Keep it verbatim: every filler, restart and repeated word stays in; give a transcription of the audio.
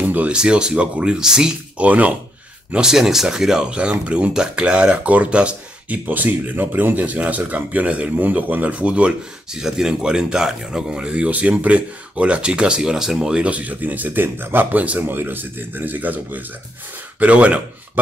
Deseo si va a ocurrir sí o no. No sean exagerados, hagan preguntas claras, cortas y posibles. No pregunten si van a ser campeones del mundo jugando al fútbol si ya tienen cuarenta años, ¿no? Como les digo siempre, o las chicas si van a ser modelos si ya tienen setenta. Va, pueden ser modelos de setenta, en ese caso puede ser. Pero bueno.